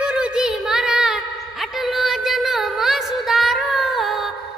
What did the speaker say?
ગુરુજી મારા, આટલો જન્મ સુધારો.